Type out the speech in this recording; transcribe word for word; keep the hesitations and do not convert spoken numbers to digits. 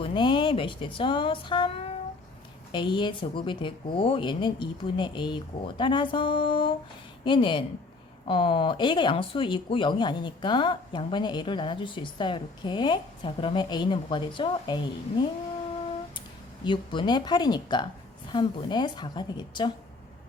분의 몇이 되죠? 삼 에이의 제곱이 되고 얘는 이분의 a고 따라서 얘는 어, a가 양수이고 영이 아니니까 양변에 a를 나눠줄 수 있어요. 이렇게. 자, 그러면 a는 뭐가 되죠? a는 육분의 팔이니까 삼분의 사가 되겠죠.